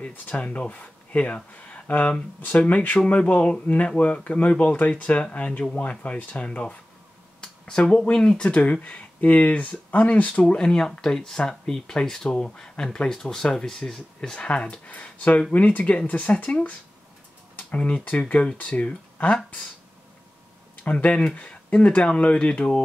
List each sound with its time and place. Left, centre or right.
0.0 s speech: left
7.4 s speech: centre
20.8 s speech: left